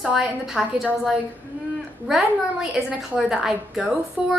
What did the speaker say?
Saw it in the package, I was like, red normally isn't a color that I go for.